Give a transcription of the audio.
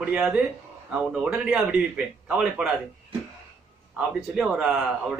முடியாது, நான் உன்னை உடனடியாக விடுவிப்பேன், கவலைப்படாதே அப்படின்னு சொல்லி அவருடைய.